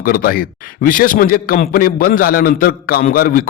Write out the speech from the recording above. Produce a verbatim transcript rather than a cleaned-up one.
करत आहेत. विशेष म्हणजे कंपनी बंद झाल्यानंतर कामगार विक.